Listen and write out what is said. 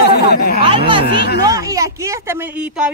Algo así, no, y aquí y todavía.